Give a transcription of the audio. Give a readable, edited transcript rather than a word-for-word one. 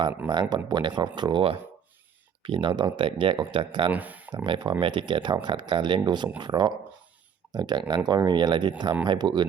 าดหมางปั่นป่วนในครอบครัว พี่น้องต้องแตกแยกออกจากกันทำให้พ่อแม่ที่แก่เฒ่าขาดการเลี้ยงดูสงเคราะห์ นอกจากนั้นก็ไม่มีอะไรที่ทำให้ผู้อื่น